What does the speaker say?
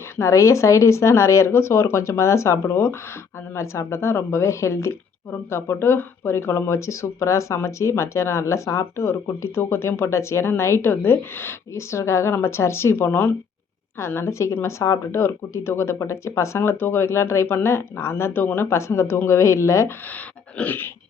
நிறைய சைடிஷ் தான் நிறைய இருக்கும், சோறு கொஞ்சமாக தான் சாப்பிடுவோம். அந்த மாதிரி சாப்பிட்டா தான் ரொம்பவே ஹெல்தி. முருங்கைக்காய் போட்டு பொரி குழம்பு வச்சு சூப்பராக சமைச்சி மத்தியானம் நல்லா சாப்பிட்டு ஒரு குட்டி தூக்கத்தையும் போட்டாச்சு. ஏன்னா நைட்டு வந்து ஈஸ்டருக்காக நம்ம சர்ச்சுக்கு போனோம். அதனால் சீக்கிரமாக சாப்பிட்டுட்டு ஒரு குட்டி தூக்கத்தை போட்டாச்சு. பசங்களை தூங்க வைக்கலான்னு ட்ரை பண்ணேன், நான் தான் தூங்கினேன், பசங்க தூங்கவே இல்லை.